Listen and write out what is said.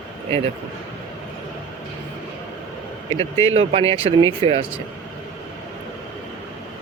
এই দেখো, এটা তেল ও পানি একসাথে মিক্স হয়ে আসছে।